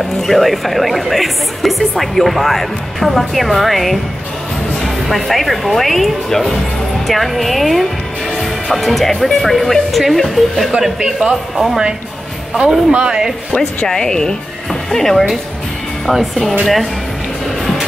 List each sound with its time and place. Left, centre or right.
0.0 s speech: centre
12.5 s speech: right
13.8 s speech: centre